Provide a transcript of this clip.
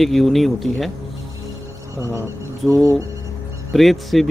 एक योनि होती है जो प्रेत से।